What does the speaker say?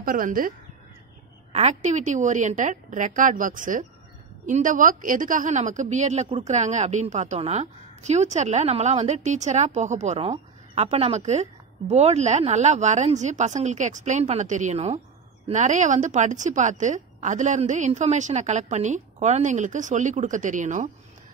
Paper வந்து activity orient record works. இந்த work எதுக்காக நமக்கு பிஎட்ல கொடுக்குறாங்க அப்படின்னு பார்த்தோன்னா, ஃப்யூச்சரில் நம்மளாம் வந்து டீச்சராக போக போகிறோம். அப்போ நமக்கு போர்டில் நல்லா வரைஞ்சி பசங்களுக்கு எக்ஸ்பிளைன் பண்ண தெரியணும். நிறைய வந்து படித்து பார்த்து அதுலேருந்து இன்ஃபர்மேஷனை கலெக்ட் பண்ணி குழந்தைங்களுக்கு சொல்லி கொடுக்க தெரியணும்.